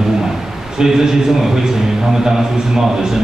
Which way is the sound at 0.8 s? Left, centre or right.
Centre.